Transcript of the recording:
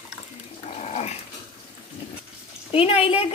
പിന്നെ അതിലേക്ക്.